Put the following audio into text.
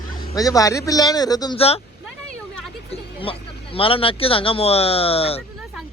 म्हणजे भारी प्लॅन आहे रे तुमचा. नाही नाही, मी आधीच घेतलेलं आहे. मला नक्की सांगा. तुला सांगते.